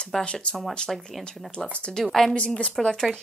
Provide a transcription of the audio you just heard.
to bash it so much like the internet loves to do. I am using this product right